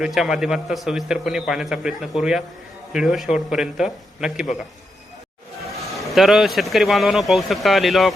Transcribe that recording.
व्हिडिओच्या माध्यमातून सविस्तरपणे पाहण्याचा प्रयत्न करूया. व्हिडिओ शेवटपर्यंत नक्की बघा. तर शेतकरी बांधवांनो, पाहू शकता, लिलाव.